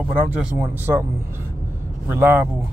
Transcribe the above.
But I'm just wanting something reliable.